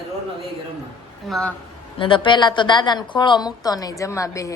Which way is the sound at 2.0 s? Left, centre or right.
Centre.